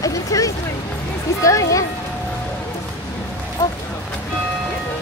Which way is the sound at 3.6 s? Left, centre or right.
Left.